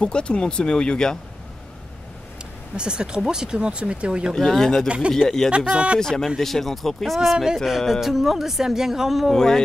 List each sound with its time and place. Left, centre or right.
0.0 s speech: centre
2.7 s speech: centre
4.3 s speech: centre
4.8 s speech: right
5.9 s speech: centre